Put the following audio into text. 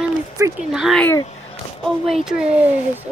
Finally freaking hire a waitress.